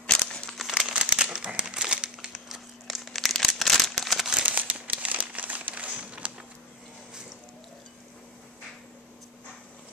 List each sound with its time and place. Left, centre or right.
0.0 s crumpling: centre
0.7 s crumpling: centre
2.5 s crumpling: centre
4.5 s crumpling: right